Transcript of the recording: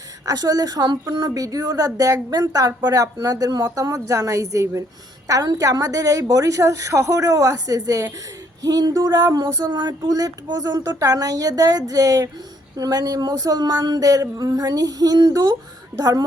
আসলে সম্পূর্ণ ভিডিওটা দেখবেন, তারপরে আপনাদের মতামত জানাই যাইবেন। কারণ কি আমাদের এই বরিশাল শহরেও আছে যে হিন্দুরা মুসলমান টুলেট পর্যন্ত টানাইয়ে দেয় যে মানে মুসলমানদের মানে হিন্দু ধর্ম।